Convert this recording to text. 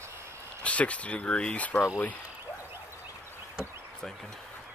60 degrees probably. Thinking.